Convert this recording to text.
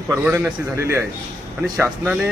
परवडण्याशी झालेली आहे आणि शासनाने.